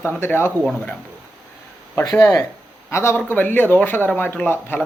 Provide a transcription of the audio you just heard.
സ്ഥാനത്ത് രാഹുവാണ് വരാൻ പോകുന്നത്. പക്ഷേ അതവർക്ക് വലിയ ദോഷകരമായിട്ടുള്ള ഫലം.